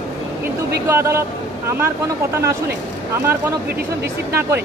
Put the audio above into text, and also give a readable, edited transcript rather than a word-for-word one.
কিন্তু বিজ্ঞ আদালত আমার কোনো কথা না শুনে, আমার কোনো পিটিশন রিসিভ না করে।